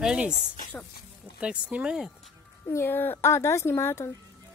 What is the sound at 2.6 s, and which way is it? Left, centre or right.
A woman's voice, left.